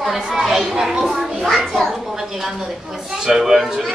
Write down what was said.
Por eso que hay pocos y los grupos van llegando después. So.